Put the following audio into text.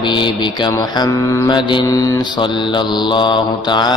حبيبك محمد صلى الله تعالى.